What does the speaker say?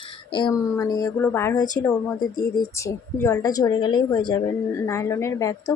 মানে এগুলো বার হয়েছিল ওর মধ্যে দিয়ে দিচ্ছি। জলটা ঝরে গেলেই হয়ে যাবে। নাইলনের ব্যাগ তো।